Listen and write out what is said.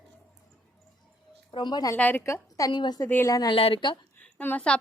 ரொம்ப நல்லா இருக்குது. தண்ணி வசதியெல்லாம் நல்லா இருக்குது. நம்ம.